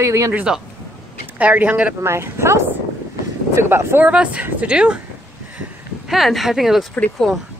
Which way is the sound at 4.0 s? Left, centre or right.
Centre.